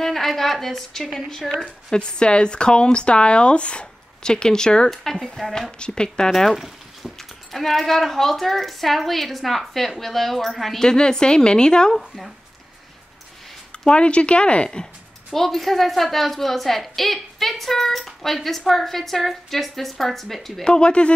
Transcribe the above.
Then I got this chicken shirt. It says Comb Styles chicken shirt. I picked that out. She picked that out. And then I got a halter. Sadly, it does not fit Willow or Honey. Didn't it say mini though? No. Why did you get it? Well, because I thought that was Willow's head. It fits her. Like this part fits her. Just this part's a bit too big. But what does it